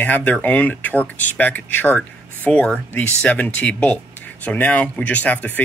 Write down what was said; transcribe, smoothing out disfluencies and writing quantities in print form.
They have their own torque spec chart for the 7T bolt. So now we just have to figure